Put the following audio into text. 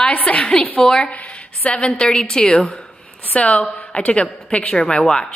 5:74, 7:32. So I took a picture of my watch.